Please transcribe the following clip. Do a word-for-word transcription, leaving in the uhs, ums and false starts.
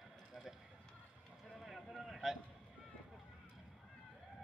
すいません。はい。